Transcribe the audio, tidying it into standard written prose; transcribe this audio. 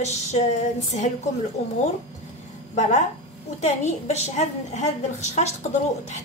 باش نسهل لكم الأمور. Voilà، وتاني باش هذا الخشخاش تقدروا.